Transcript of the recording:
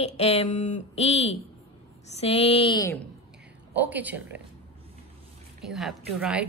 M E. Same. Okay, children. You have to write.